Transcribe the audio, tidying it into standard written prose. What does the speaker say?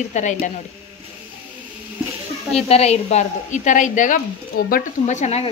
ಈ ಥರ ಇಲ್ಲ ನೋಡಿ, ಈ ಥರ ಇರಬಾರ್ದು. ಈ ಥರ ಇದ್ದಾಗ ಒಬ್ಬಟ್ಟು ತುಂಬ ಚೆನ್ನಾಗಿ.